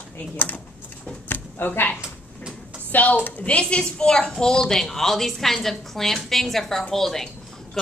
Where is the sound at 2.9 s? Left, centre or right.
Left; by 4.3 s centre.